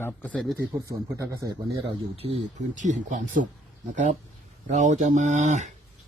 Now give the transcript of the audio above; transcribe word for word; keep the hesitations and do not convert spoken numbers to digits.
ครับเกษตรวิถีพุทธสวนพุทธเกษตรวันนี้เราอยู่ที่พื้นที่แห่งความสุขนะครับ เราจะมา